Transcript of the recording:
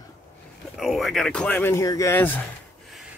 Oh, I gotta climb in here, guys.